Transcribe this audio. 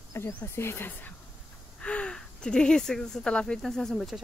Ada fasilitas. Jadi setelah fitness langsung bercocok.